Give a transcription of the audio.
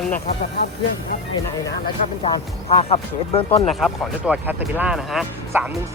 นะครับสภาพเครื่องสภาพภายในนะ แล้วก็เป็นการพาขับ test เบื้องต้นนะครับของเจ้าตัว Caterpillar นะฮะ